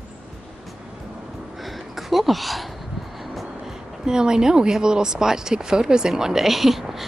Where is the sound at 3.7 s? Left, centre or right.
Right.